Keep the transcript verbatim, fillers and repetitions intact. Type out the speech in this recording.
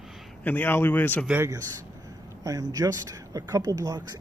In the alleyways of Vegas. I am just a couple blocks.